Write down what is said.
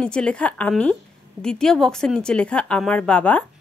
নিচে লেখা আমি, দ্বিতীয় বক্সের নিচে লেখা আমার বাবা।